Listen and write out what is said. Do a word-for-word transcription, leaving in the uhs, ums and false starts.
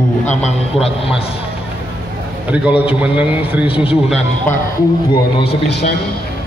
Amangkurat Mas. Rikala jumeneng Sri Susuhunan Paku Buwana sepisan.